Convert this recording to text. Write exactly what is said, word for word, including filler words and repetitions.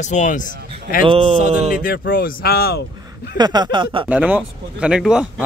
Once and Oh. suddenly they're pros. How? Dynamo connect हुआ?